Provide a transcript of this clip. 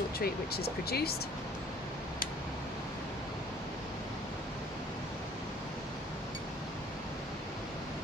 Filtrate which is produced.